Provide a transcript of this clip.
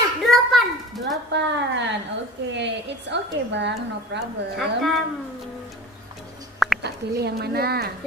8. 8. Oke, it's okay Bang, no problem. Kakak pilih yang mana?